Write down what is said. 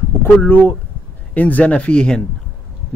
وكله انزنى فيهن.